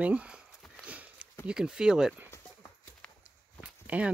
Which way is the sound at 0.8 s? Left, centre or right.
Right.